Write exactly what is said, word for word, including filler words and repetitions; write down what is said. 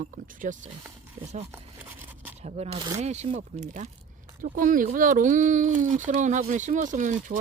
만큼 줄였어요. 그래서 작은 화분에 심어 봅니다. 조금 이거보다 롱스러운 화분에 심었으면 좋아.